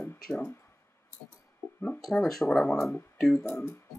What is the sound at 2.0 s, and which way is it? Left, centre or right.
Speech, centre.